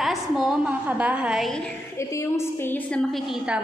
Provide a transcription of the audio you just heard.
Taas mo, mga kabahay, ito yung space na makikita.